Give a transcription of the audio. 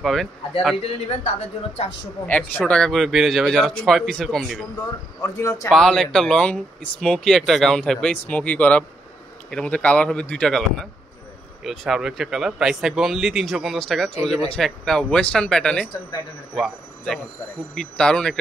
পাবেন। আর যারা রিটেলে নেবেন তাদের জন্য 450। 100 টাকা করে বেড়ে যাবে যারা 6 পিসের কম নেবেন। সুন্দর অরিজিনাল। পাল একটা লং স্মোকি একটা গাউন থাকবে, স্মোকি করা। এটার মধ্যে কালার হবে দুইটা কালার না, এটা হচ্ছে আরো একটা কালার। প্রাইস থাকবে অনলি 350 টাকা। চলে যাবে হচ্ছে একটা ওয়েস্টার্ন প্যাটার্নে। ওয়াও, দেখেন খুবই দারুণ একটা।